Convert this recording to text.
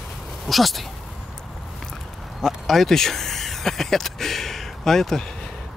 Ушастый. А это еще... А это...